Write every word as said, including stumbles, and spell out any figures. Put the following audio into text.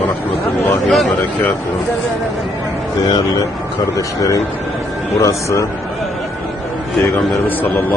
Rahmetullahi ve berekatuhu. Değerli kardeşlerim, burası Peygamberimiz sallallahu